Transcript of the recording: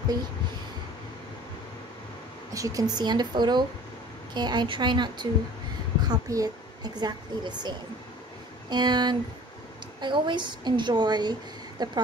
As you can see on the photo. Okay, I try not to copy it exactly the same. And I always enjoy the